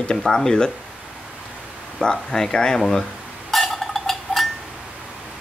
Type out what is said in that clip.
180 ml. Đó, hai cái nha mọi người.